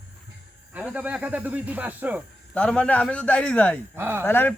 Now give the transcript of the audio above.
আমি দেবো 1000, তুমি দিবা 500। তার মানে আমি তো দাঁড়িয়ে যাই, তাহলে আমি।